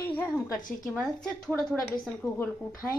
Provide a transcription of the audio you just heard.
है। हम करछी की मदद से थोड़ा थोड़ा बेसन को घोल को उठाएं।